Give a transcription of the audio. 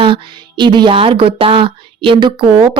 ಇದು ಯಾರ್ ಗೊತ್ತಾ ಎಂದು ಕೋಪ.